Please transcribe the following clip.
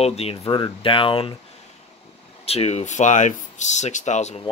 The inverter down to 5,000-6,000